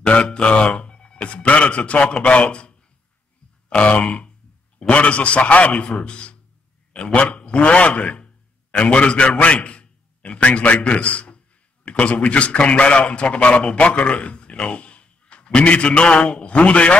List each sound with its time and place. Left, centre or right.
0.0 s speech: left
3.6 s grunt: left
4.7 s a man's voice: left
6.0 s grunt: left
7.2 s a man's voice: left